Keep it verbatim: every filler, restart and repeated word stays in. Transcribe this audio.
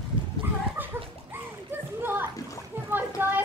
Does not hit my.